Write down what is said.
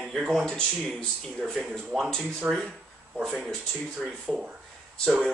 You're going to choose either fingers 1, 2, 3 or fingers 2, 3, 4. So